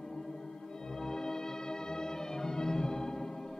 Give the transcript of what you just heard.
(no speech)